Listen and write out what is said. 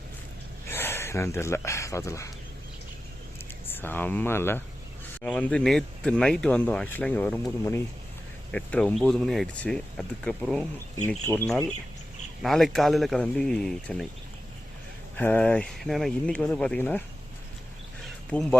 என்னன்னு தெரில, பார்த்துக்கலாம். செம்ம இல்லை. நான் வந்து நேற்று நைட்டு வந்தோம். ஆக்சுவலாக இங்கே வரும்போது மணி 8:30 9 மணி ஆயிடுச்சு. அதுக்கப்புறம் இன்னைக்கு ஒரு நாள், நாளைக்கு காலையில் கிளம்பி சென்னை. என்னென்னா இன்றைக்கி வந்து பார்த்தீங்கன்னா பூம்பா.